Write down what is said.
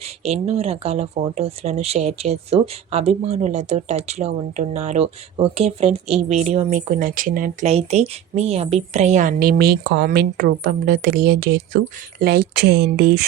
ఎన్నో రకాల ఫొటోస్లను షేర్ చేస్తూ అభిమానులతో టచ్లో ఉంటున్నారు. ఓకే ఫ్రెండ్స్, ఈ వీడియో మీకు నచ్చినట్లయితే మీ అభిప్రాయాన్ని మీ కామెంట్ రూపంలో తెలియజేస్తూ లైక్ చేయండి.